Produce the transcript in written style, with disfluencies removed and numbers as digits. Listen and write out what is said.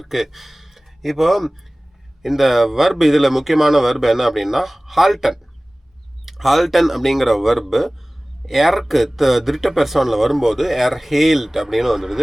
இருக்கு. இப்போ இந்த வர்ப், இதில் முக்கியமான வர்ப் என்ன அப்படின்னா ஹால்டன். ஹால்டன் அப்படிங்கிற வர்பு எர்க்கு திருட்ட பெர்சனில் வரும்போது எர் ஹேல்ட் அப்படின்னு வந்துடுது.